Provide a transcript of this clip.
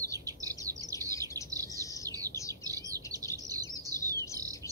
(no speech)